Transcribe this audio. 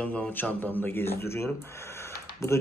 Zaman çantamda gezdiriyorum. Bu da